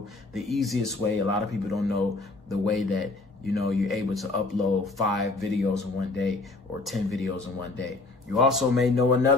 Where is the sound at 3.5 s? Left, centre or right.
Centre.